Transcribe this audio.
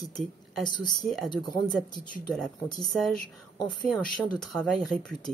Associée à de grandes aptitudes à l'apprentissage, en fait un chien de travail réputé.